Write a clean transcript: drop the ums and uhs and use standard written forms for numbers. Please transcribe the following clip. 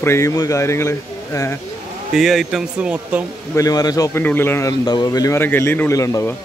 Frame കാര്യങ്ങൾ, ഈ items മൊത്തം ബലിമാരൻ ഷോപ്പിന്റെ ഉള്ളിലാണ് ഉണ്ടാവുക, ബലിമാരൻ ഗല്ലീന്റെ ഉള്ളിലുണ്ടാവുക.